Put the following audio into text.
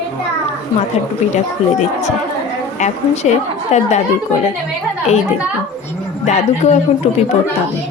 মাথার টুপিটা খুলে দিচ্ছে। এখন সে তার দাদুর কোলে। এই দেখুন, দাদুকেও এখন টুপি পরতে হবে।